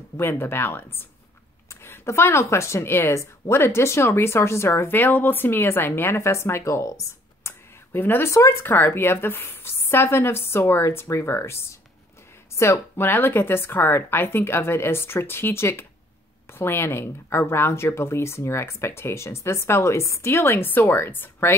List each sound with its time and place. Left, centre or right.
0.2 s speech: left
7.9 s speech: left
8.3 s speech: left